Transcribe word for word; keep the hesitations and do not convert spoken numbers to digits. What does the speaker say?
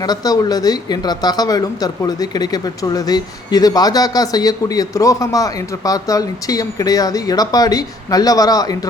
நடத்த உள்ளது என்ற தகவலும் தற்பொழுது கிடைக்கப்பெற்றுள்ளது. இது பாஜக செய்யக்கூடிய துரோகமா என்று பார்த்தால் நிச்சயம் கிடையாது. எடப்பாடி நல்லவரா என்று.